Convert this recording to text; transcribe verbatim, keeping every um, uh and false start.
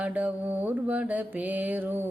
Vadavur வடபேரூர்.